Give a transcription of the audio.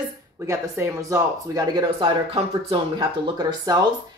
We get the same results. We got to get outside our comfort zone. We have to look at ourselves.